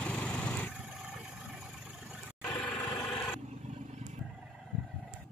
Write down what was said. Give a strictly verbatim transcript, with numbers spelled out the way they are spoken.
(no speech)